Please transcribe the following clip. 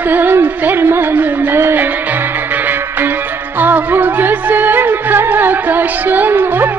Fermanını. Ahu gözün kara kaşın.